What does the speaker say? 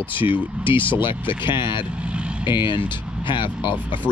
To deselect the CAD and have a free